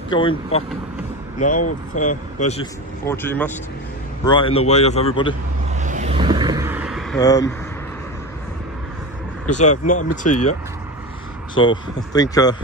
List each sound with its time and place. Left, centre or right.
0.1 s speech: centre
3.1 s speech: centre
5.8 s vehicle: right; by 7.2 s centre
7.2 s speech: centre
9.6 s speech: left
10.3 s speech: left
11.5 s speech: centre